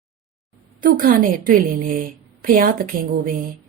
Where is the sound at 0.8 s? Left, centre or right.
Right.